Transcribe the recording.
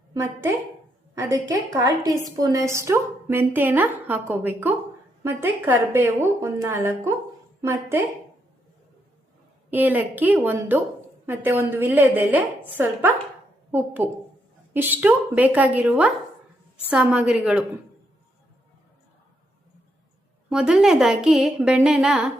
ಮತ್ತು ಅದಕ್ಕೆ 1/4 ಟೀ ಸ್ಪೂನಷ್ಟು ಮೆಂತ್ಯನ ಹಾಕೋಬೇಕು. ಮತ್ತು ಕರಿಬೇವು ಒಂದು 4, ಮತ್ತು ಏಲಕ್ಕಿ 1, ಮತ್ತು ಒಂದು ವೀಳ್ಯದೆಲೆ, ಸ್ವಲ್ಪ ಉಪ್ಪು. ಇಷ್ಟು ಬೇಕಾಗಿರುವ ಸಾಮಗ್ರಿಗಳು. ಮೊದಲನೇದಾಗಿ ಬೆಣ್ಣೆನ.